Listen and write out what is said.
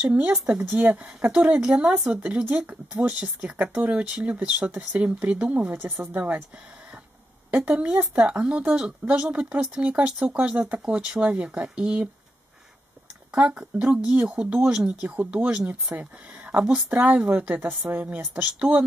Место, которое для нас, вот людей творческих, которые очень любят что-то все время придумывать и создавать, это место, оно должно быть просто, мне кажется, у каждого такого человека. И как другие художники, художницы обустраивают это свое место, что